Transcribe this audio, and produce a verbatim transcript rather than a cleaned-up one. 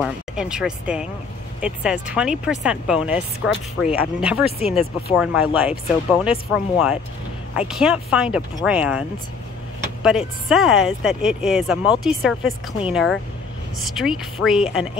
Interesting. It says twenty percent bonus, scrub free. I've never seen this before in my life. So bonus from what? I can't find a brand, but it says that it is a multi-surface cleaner, streak free and